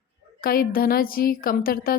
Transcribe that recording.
काही धनाची कमतरता.